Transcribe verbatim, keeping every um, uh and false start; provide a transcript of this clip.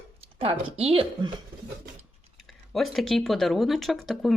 Так, і ось такий подаруночок, таку.